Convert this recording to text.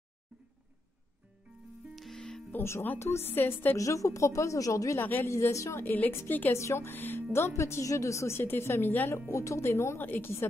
Bonjour à tous, c'est Estelle. Je vous propose aujourd'hui la réalisation et l'explication d'un petit jeu de société familiale autour des nombres et qui s'appelle